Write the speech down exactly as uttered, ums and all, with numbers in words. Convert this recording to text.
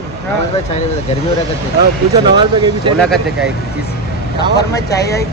नवाज भाई चाय नहीं गर्मी हो रहा करते। हाँ, पूछो नवाज भाई कहीं भी बोला करते क्या एक चीज। सफर में चाहिए।